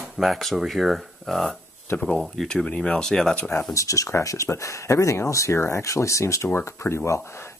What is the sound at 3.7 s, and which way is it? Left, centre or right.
Speech, left.